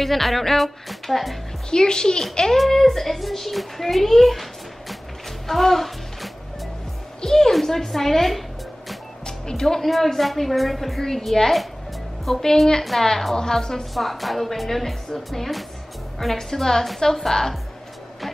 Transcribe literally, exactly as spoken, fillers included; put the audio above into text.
Reason, I don't know. But here she is. Isn't she pretty? Oh, ee, I'm so excited. I don't know exactly where I'm gonna put her yet. Hoping that I'll have some spot by the window next to the plants or next to the sofa. But